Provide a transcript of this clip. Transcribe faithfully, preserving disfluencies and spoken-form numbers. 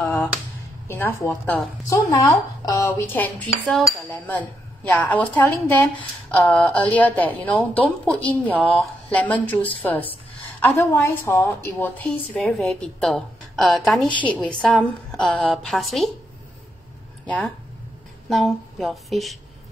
Uh, enough water. So now uh, we can drizzle the lemon. Yeah, I was telling them uh, earlier that, you know, don't put in your lemon juice first. Otherwise, huh, it will taste very, very bitter. Uh, garnish it with some uh, parsley. Yeah. Now your fish.